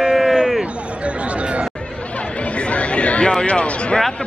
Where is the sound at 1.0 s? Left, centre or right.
Right.